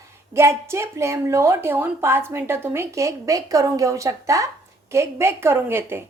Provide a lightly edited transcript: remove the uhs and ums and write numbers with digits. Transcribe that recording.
गॅसचे flame low ठेवून 5 मिनटं तुम्ही केक बेक करून घेऊ शकता. केक बेक करून घेते.